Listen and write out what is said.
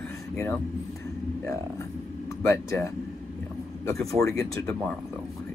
You know, but you know, looking forward again to tomorrow, though.